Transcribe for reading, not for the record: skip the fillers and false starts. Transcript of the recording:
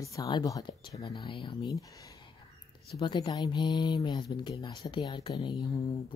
साल बहुत अच्छे बनाए, आमीन। सुबह का टाइम है, मैं हस्बैंड के लिए नाश्ता तैयार कर रही हूँ।